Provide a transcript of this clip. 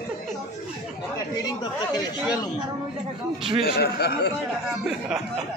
Trading ব্যবসা করে।